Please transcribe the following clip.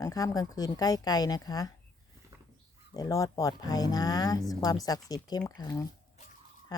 ลางค่ำกลางคืนใกล้ไกลนะคะ ได้รอดปลอดภัยนะ ความศักดิ์สิทธิ์เข้มขลัง